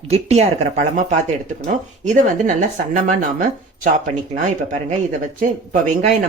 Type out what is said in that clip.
கெட்டியாக இருக்கிற பழமாக பார்த்து எடுத்துக்கணும். இதை வந்து நல்லா சன்னமாக நாம் சாப் பண்ணிக்கலாம். இப்போ பாருங்க, இதை வச்சு இப்போ வெங்காயம்.